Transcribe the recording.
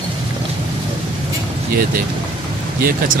ये देख, ये कचरा।